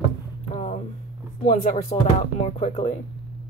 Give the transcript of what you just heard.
Ones that were sold out more quickly.